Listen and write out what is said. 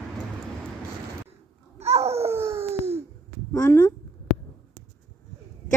Ana.